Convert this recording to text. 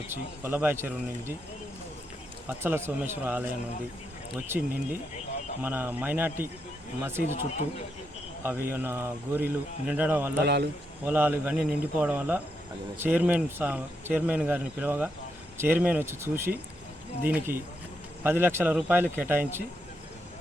వచ్చి కొల్లబాయి చెరువు నుండి పచ్చల సోమేశ్వర ఆలయం నుండి వచ్చి నిండి మన మైనార్టీ మసీదు చుట్టూ అవి ఉన్న గోరీలు నిండడం వల్ల, పొలాలు ఇవన్నీ నిండిపోవడం వల్ల చైర్మన్ గారిని పిలవగా చైర్మన్ వచ్చి చూసి దీనికి 10 లక్షల రూపాయలు కేటాయించి.